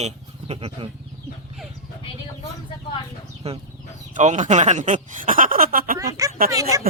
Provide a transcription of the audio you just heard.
ให้ดื่มนมซะก่อน องค์นั้น